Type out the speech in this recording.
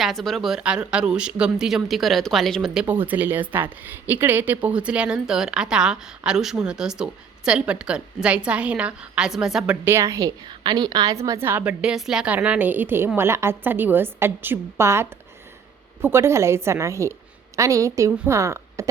त्याचबरोबर आरुष गमती जमती करत कॉलेजमध्ये पोहोचलेले असतात. इकडे ते पोहोचल्यानंतर आता आरुष म्हणत असतो, चल पटकन जायचं आहे ना, आज माझा बड्डे आहे आणि आज माझा बड्डे असल्याकारणाने इथे मला आजचा दिवस अजिबात फुकट घालायचा नाही. आणि तेव्हा.